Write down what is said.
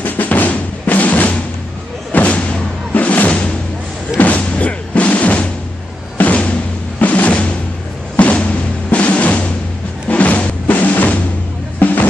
(no speech)